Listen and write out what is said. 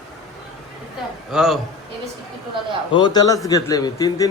हो. हे बिस्किट किट्टूला लय आवडतं. हो, त्यालाच घेतले मी तीन तीन.